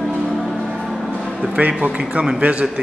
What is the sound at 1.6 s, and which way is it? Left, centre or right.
A man's voice, right.